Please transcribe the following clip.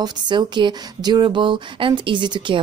Silky, durable and easy to care.